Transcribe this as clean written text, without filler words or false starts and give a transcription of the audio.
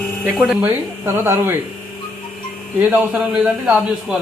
ఎక్కువ 90 తర్వాత 60. ఏది అవసరం లేదంటే ఇది ఆఫ్ చేసుకోవాలి.